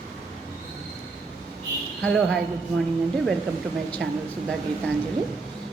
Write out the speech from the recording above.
Hello, hi, good morning అండి. Welcome to my channel Sudha Geethanjali.